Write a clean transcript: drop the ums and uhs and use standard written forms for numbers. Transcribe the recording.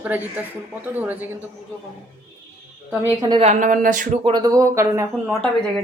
অপরাজিতা ফুল কত ধরেছে, কিন্তু পুজো করে। তো আমি এখানে রান্না বান্না শুরু করে দেবো, কারণ এখন 9টা বেজে গেছে।